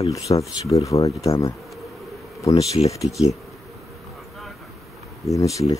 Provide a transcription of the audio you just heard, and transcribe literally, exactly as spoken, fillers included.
Άλλη του Στάθη συμπεριφορά κοιτάμε, που είναι συλλεκτική. Είναι συλλεκτική.